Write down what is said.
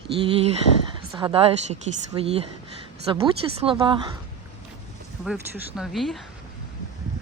І згадаєш якісь свої забуті слова, вивчиш нові.